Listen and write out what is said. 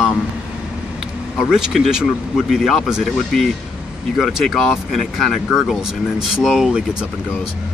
A rich condition would be the opposite. It would be you go to take off and it kind of gurgles and then slowly gets up and goes.